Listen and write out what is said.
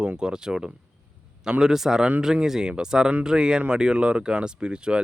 കുറച്ചുകൂടും. നമ്മളൊരു സറണ്ടറിങ് ചെയ്യുമ്പോൾ, സറണ്ടർ ചെയ്യാൻ മടിയുള്ളവർക്കാണ് സ്പിരിച്വാലിറ്റി.